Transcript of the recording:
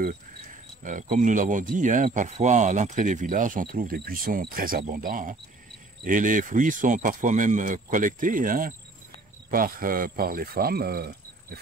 Comme nous l'avons dit, hein, parfois à l'entrée des villages, on trouve des buissons très abondants. Hein, et les fruits sont parfois même collectés, hein, par les femmes.